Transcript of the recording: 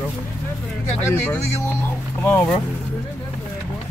You got that many? We get one more? Come on, bro.